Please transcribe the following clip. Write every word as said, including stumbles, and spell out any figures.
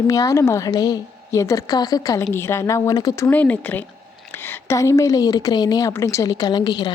அருமையான மகளே, எதற்காக கலங்குகிறாய்? நான் உனக்கு துணை நிற்கிறேன். தனிமையில் இருக்கிறேனே அப்படின்னு சொல்லி கலங்குகிறாய்.